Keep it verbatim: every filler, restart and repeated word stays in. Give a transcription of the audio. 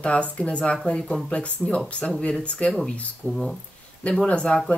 Otázky na základě komplexního obsahu vědeckého výzkumu nebo na základě.